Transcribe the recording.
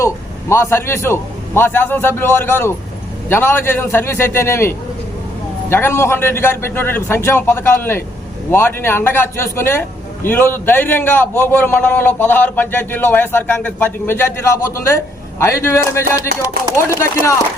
మా సర్వీసు, మా శాసనసభ్యుల వారు గారు జనాలు చేసిన సర్వీస్ అయితేనేమి, జగన్మోహన్ రెడ్డి గారు పెట్టినటువంటి సంక్షేమ పథకాలని వాటిని అండగా చేసుకుని ఈరోజు ధైర్యంగా బోగోలు మండలంలో 16 పంచాయతీల్లో వైఎస్ఆర్ కాంగ్రెస్ పార్టీకి మెజార్టీ రాబోతుంది. 5,000 మెజార్టీకి ఒక్క ఓటు తగ్గినా.